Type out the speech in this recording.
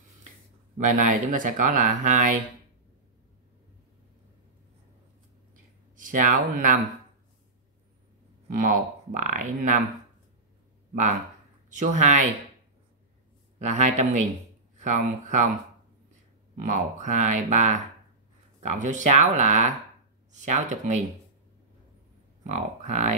Bài này chúng ta sẽ có là 2 6 5 1 7 5 bằng số 2 là 200.000 0 0 1 2 3 cộng số 6 là 60.000 1 2.